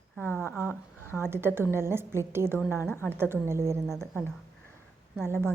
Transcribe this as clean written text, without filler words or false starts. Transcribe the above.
ആദ്യത്തെ തുന്നലിനെ സ്പ്ലിറ്റ് ചെയ്തുകൊണ്ടാണ് അടുത്ത തുന്നൽ വരുന്നത്. കണ്ടോ, നല്ല ഭംഗി.